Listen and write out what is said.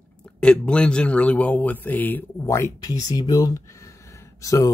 It blends in really well with a white PC build. So